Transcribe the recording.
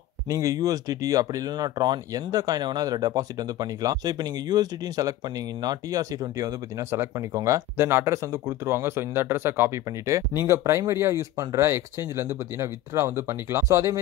நீங்கள் USDT அப்படி இல்லைன்னா ட்ரான் எந்த காயினை வேணால் அதில் டெபாசிட் வந்து பண்ணிக்கலாம். ஸோ இப்போ நீங்கள் USDT select பண்ணீங்கன்னா TRC20 வந்து பார்த்தீங்கன்னா செலக்ட் பண்ணிக்கோங்க. தென் அட்ரஸ் வந்து கொடுத்துருவாங்க. ஸோ இந்த அட்ரஸை காப்பி பண்ணிட்டு நீங்கள் பிரைமரியாக யூஸ் பண்ணுற எக்ஸ்சேஞ்சிலேருந்து பார்த்தீங்கன்னா வித்ட்ரா வந்து பண்ணிக்கலாம். ஸோ அதே மாதிரி.